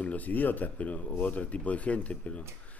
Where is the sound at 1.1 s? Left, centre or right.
Left.